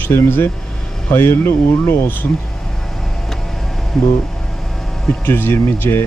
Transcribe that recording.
Müşterimize hayırlı uğurlu olsun. Bu 320C.